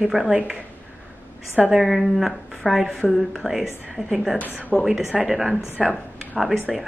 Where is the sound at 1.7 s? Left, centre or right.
Centre.